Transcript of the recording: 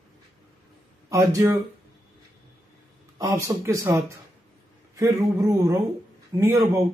आज आप सबके साथ फिर रूबरू हो रहा हूं नियर अबाउट।